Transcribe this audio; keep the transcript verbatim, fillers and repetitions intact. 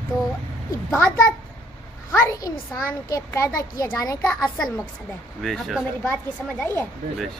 तो इबादत हर इंसान के पैदा किए जाने का असल मकसद है। आपको मेरी बात की समझ आई है?